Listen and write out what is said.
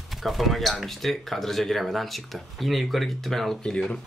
Kafama gelmişti. Kadraja giremeden çıktı. Yine yukarı gitti, ben alıp geliyorum.